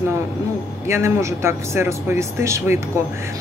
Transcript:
Ну, я не можу так все розповісти швидко.